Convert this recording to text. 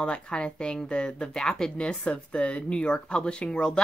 All that kind of thing, the vapidness of the New York publishing world.